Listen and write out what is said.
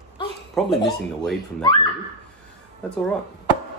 Probably missing the weed from that movie. That's all right.